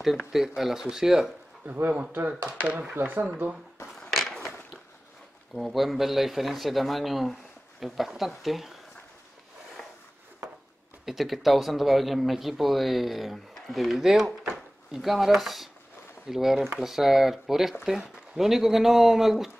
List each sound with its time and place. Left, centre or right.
0.3 s speech: centre
1.7 s a man's voice: right
4.1 s a sound: centre
5.5 s speech: centre
9.8 s filing: centre
11.1 s speech: centre